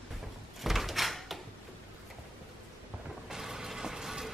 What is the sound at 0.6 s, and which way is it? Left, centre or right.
Door, centre.